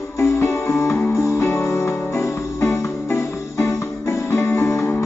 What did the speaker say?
(no speech)